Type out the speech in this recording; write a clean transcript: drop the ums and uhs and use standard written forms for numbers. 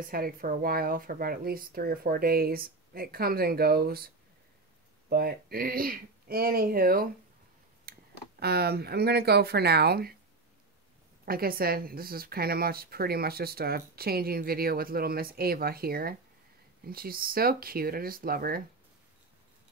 Headache for a while, for about at least 3 or 4 days. It comes and goes. But anywho, I'm going to go for now. Like I said, this is kind of pretty much just a changing video with little Miss Ava here. And she's so cute. I just love her.